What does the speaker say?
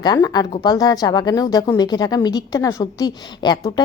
আর গোপালধারা চা বাগানেও দেখো মেঘে ঢাকা। মিরিকটা না সত্যি এতটাই।